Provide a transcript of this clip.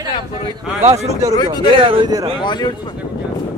बस रुक जाओ रुक जाओ, ये रहा रोहित, ये रहा। बॉलीवुड।